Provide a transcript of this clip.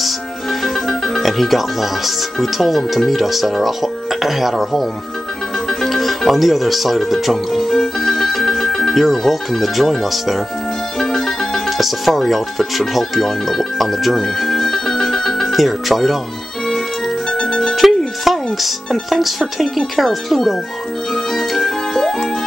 And he got lost. We told him to meet us at our home on the other side of the jungle. You're welcome to join us there. A safari outfit should help you on the journey. Here, try it on. Gee, thanks, and thanks for taking care of Pluto.